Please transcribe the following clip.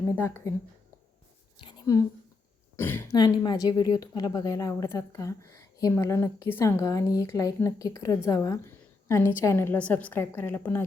मी दाखवेन. आणि माझे व्हिडिओ तुम्हाला बघायला आवडतात का हे मला नक्की सांगा आणि एक लाईक नक्की करत जावा आणि चॅनलला सबस्क्राईब करायला पण.